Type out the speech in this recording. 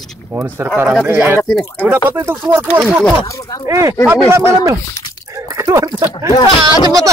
Monster karang. Angkat sini, angkat sini. Udah dapat itu, keluar, keluar, keluar. Ambil, ambil, ambil. Keluar. Ya, cepet.